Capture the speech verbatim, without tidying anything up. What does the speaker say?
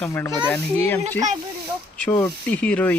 कमेंटमध्ये. आणि ही आमची छोटी हिरोईन.